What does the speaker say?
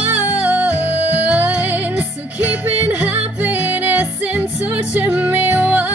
So keeping happiness and torture me.